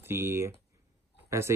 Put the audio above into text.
The